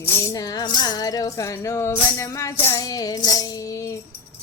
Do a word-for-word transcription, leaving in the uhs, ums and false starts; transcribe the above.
વિના મારો કાનો વનમાં જાય નહીં.